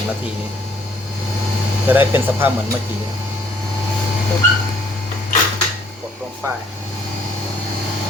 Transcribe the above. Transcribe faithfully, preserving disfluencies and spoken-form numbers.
นาที จะได้เป็นสภาพเหมือนเมื่อกี้ กดลงไป